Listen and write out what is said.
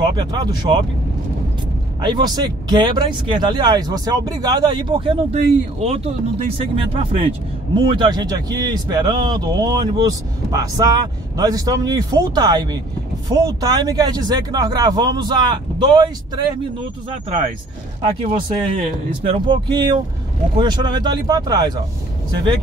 Shopping, atrás do shopping. Aí você quebra a esquerda. Aliás, você é obrigado aí porque não tem outro, não tem segmento para frente. Muita gente aqui esperando o ônibus passar. Nós estamos em full time. Full time quer dizer que nós gravamos há 2, 3 minutos atrás. Aqui você espera um pouquinho. O congestionamento tá ali para trás, ó. Você vê.